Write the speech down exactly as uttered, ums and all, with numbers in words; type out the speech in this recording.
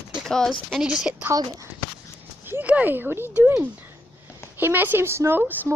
Because, and he just hit target. Hugo, what are you doing? He may seem snow, small.